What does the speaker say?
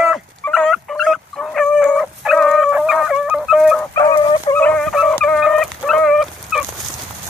(no speech)